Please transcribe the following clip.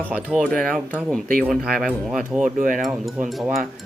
ขอโทษด้วยนะถ้าผมตีคนไทยไปผมก็ขอโทษด้วยนะผมทุกคนเพราะว่า